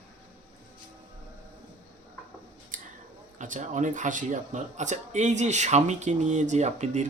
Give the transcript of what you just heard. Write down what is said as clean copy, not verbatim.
আচ্ছা, অনেক হাসি আপনার। আচ্ছা, এই যে স্বামীকে নিয়ে যে আপনি দীর্ঘ